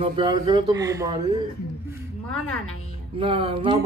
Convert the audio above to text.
ना प्यार करे तुमको मारे। माना नहीं है। ना, ना।